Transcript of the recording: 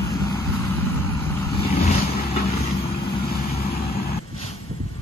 (no speech)